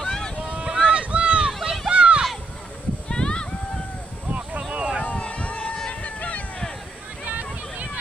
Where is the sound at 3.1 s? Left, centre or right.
Left.